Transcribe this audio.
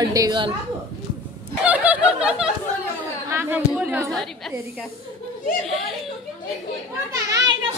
Birthday girl.